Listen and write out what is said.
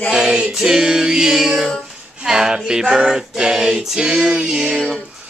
To you. Happy birthday to you.